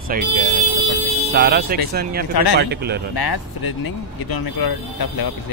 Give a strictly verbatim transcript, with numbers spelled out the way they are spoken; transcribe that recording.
Side गया है। सारा सेक्शन या फिर particular? Maths, reasoning, ये दोनों मेरे को टफ लगा पिछले।